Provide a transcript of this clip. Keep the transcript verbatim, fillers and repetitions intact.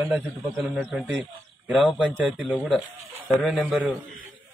చుట్టుపక్కల ఉన్నటువంటి గ్రామ పంచాయతీల్లో కూడా సర్వే నెంబరు.